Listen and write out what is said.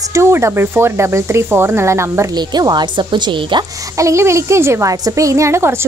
244334 എന്നുള്ള നമ്പറിലേക്ക് വാട്സപ്പ് ചെയ്യുക, അല്ലെങ്കിൽ വിളിക്കുകയും ചെയ്യും. വാട്സപ്പ് ചെയ്യുന്നതാണ് കുറച്ച്.